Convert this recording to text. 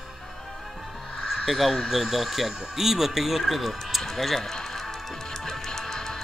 Deixa eu pegar o grandão aqui agora. Ih, mano, peguei outro predador. Agora já era.